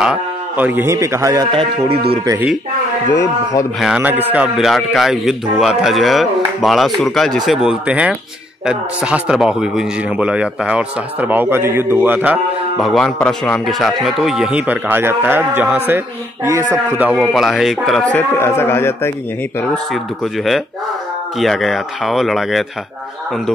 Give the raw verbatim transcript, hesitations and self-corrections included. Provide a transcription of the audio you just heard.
और यहीं पे कहा जाता है थोड़ी दूर पे ही जो बहुत भयानक इसका विराट का युद्ध हुआ था जो है बाणासुर का, जिसे बोलते हैं सहस्त्रबाहु भी जिन्हें बोला जाता है। और सहस्त्रबाहु का जो युद्ध हुआ था भगवान परशुराम के साथ में, तो यहीं पर कहा जाता है, जहाँ से ये सब खुदा हुआ पड़ा है एक तरफ से, तो ऐसा कहा जाता है कि यहीं पर उस युद्ध को जो है किया गया था और लड़ा गया था उन दो।